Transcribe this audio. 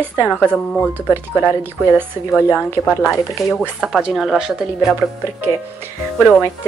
Questa è una cosa molto particolare di cui adesso vi voglio anche parlare, perché io questa pagina l'ho lasciata libera proprio perché volevo mettere